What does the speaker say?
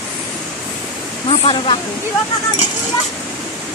Mga parang ako.